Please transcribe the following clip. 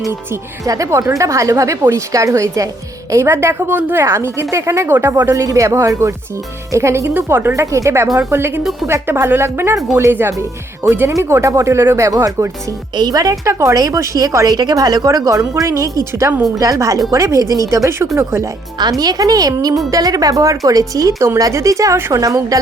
নিচ্ছি, যাতে পটলটা ভালোভাবে পরিষ্কার হয়ে যায়। এইবার দেখো বন্ধুরা, আমি কিন্তু এখানে গোটা পটলেরই ব্যবহার করছি। এখানে কিন্তু পটলটা কেটে ব্যবহার করলে কিন্তু খুব একটা ভালো লাগবে না আর গলে যাবে, ওই জন্য আমি গোটা পটলেরও ব্যবহার করছি। এইবার একটা কড়াই বসিয়ে কড়াইটাকে ভালো করে গরম করে নিয়ে কিছুটা মুগ ডাল ভালো করে ভেজে নিতে হবে শুকনো খোলায়। আমি এখানে এমনি মুগ ডালের ব্যবহার করেছি, তোমরা যদি চাও সোনা মুগ ডাল।